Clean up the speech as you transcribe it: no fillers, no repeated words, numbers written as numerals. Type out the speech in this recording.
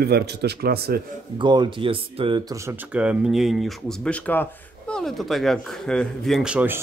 Silver czy też klasy Gold jest troszeczkę mniej niż u Zbyszka, no ale to tak jak większość.